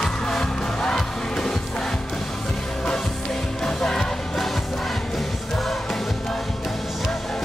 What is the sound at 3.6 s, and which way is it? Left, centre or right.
Music, centre.